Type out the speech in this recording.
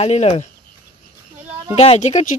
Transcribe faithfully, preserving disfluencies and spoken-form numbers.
Đi rồi. Cái chỉ có chỉ.